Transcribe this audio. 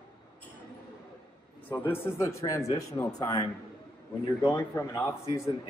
So this is the transitional time when you're going from an off season